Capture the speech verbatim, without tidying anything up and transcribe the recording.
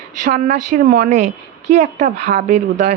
সন্ন্যাসীর মনে কি একটা ভাবের উদয়।